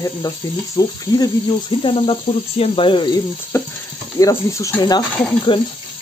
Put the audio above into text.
Hätten, dass wir nicht so viele Videos hintereinander produzieren, weil eben ihr das nicht so schnell nachgucken könnt.